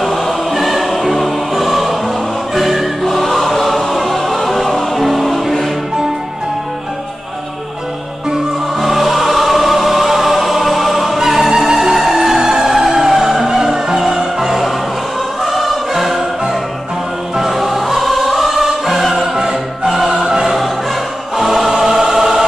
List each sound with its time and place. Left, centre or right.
0.0 s choir: centre
3.1 s choir: centre
8.8 s choir: centre
11.1 s music: centre
15.4 s choir: centre
17.4 s music: centre
19.3 s music: right
20.2 s choir: right
21.4 s choir: centre
21.7 s choir: right